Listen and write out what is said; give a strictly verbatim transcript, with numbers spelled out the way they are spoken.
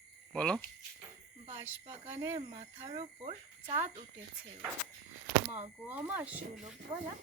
বলো। বাঁশবাগানের মাথার ওপর চাঁদ উঠেছে, মা গো আমার শোলক বলা।